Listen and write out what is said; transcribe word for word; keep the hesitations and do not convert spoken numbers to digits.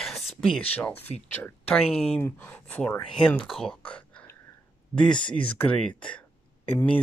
Special feature time for Hancock. This is great. Amazing.